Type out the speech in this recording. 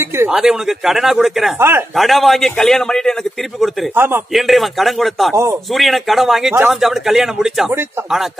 அதை உனக்கு கடனா கொடுக்கிறேன், கடன் வாங்கி கல்யாணம் பண்ணிட்டு எனக்கு திருப்பி கொடுத்துரு என்று இவன் கடன் கொடுத்தான். சூரியனை கடன் வாங்கி ஜாம் ஜாம்னு கல்யாணம் முடிச்சான். ஆனா